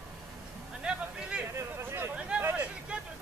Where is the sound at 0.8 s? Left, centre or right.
Centre.